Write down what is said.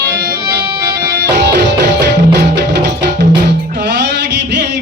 ಕಾಡಿ.